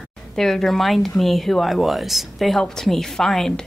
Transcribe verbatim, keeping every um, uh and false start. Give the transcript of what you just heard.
They would remind me who I was. They helped me find.